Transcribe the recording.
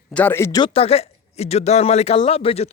যার ইজ্জত তাকে ইজ্জত দেওয়ার মালিক আল্লাহ, বেইজ্জত।